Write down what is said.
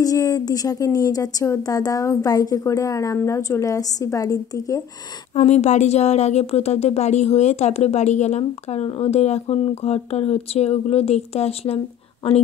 যে দিশাকে নিয়ে যাচ্ছে ওর দাদা বাইকে করে, আর আমরাও চলে আসছি বাড়ির দিকে। আমি বাড়ি যাওয়ার আগে প্রতাপদের বাড়ি হয়ে তারপরে বাড়ি গেলাম, কারণ ওদের এখন ঘরটর হচ্ছে, ওগুলো দেখতে আসলাম। অনেক।